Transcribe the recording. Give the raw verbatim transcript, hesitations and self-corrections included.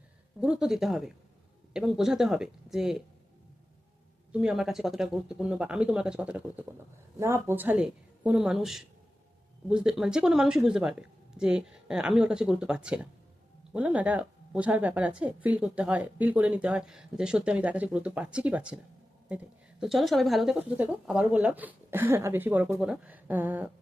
গুরুত্ব দিতে হবে এবং বোঝাতে হবে যে তুমি আমার কাছে কতটা গুরুত্বপূর্ণ বা আমি তোমার কাছে কতটা গুরুত্বপূর্ণ। না বোঝালে কোনো মানুষ বুঝতে, মানে যে কোনো মানুষই বুঝতে পারবে যে আমি ওর কাছে গুরুত্ব পাচ্ছি না। বললাম না, এটা বোঝার ব্যাপার আছে, ফিল করতে হয়, ফিল করে নিতে হয় যে সত্যি আমি তার কাছে গুরুত্ব পাচ্ছি কি পাচ্ছি না, এটাই। তো চলো সবাই ভালো থেকো, সুস্থ থেকো। আবারও বললাম আর বেশি বড় করবো না।